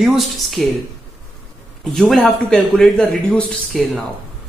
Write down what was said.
Reduced scale. You will have to calculate the reduced scale now.